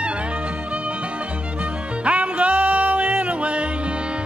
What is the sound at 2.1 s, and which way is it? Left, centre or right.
Music, right.